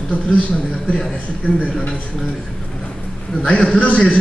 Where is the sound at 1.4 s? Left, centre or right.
Left.